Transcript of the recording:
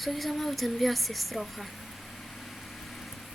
Coś za mały ten wjazd jest trochę.